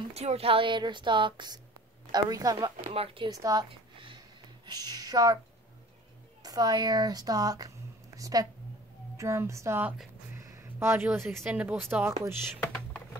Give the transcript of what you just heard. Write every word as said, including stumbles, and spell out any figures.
Two Retaliator stocks, a Recon Mark two stock, Sharp Fire stock, Spectrum stock, Modulus extendable stock, which